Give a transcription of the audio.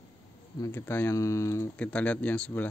Nah, kita lihat yang sebelah.